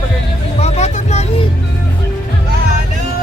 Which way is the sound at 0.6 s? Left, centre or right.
Left.